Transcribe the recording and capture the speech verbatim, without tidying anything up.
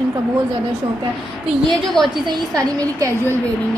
का बहुत ज़्यादा शौक है। तो ये जो वॉचेज़ हैं ये सारी मेरी कैजुअल वेयरिंग।